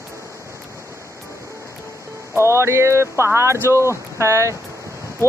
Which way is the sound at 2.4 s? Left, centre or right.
Right.